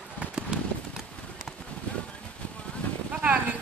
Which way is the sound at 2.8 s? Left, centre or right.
Left.